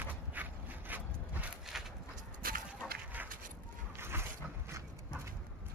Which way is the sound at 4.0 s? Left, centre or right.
Right.